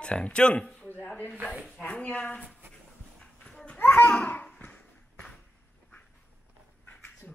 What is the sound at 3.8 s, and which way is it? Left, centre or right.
Babbling, left.